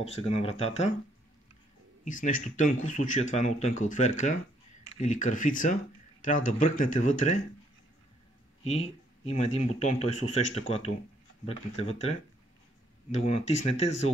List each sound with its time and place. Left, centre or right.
0.0 s speech: centre
2.0 s speech: left
8.6 s speech: centre